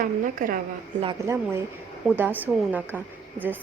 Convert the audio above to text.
सामना करावा लागल्यामुळे उदास होऊ नका. जसे.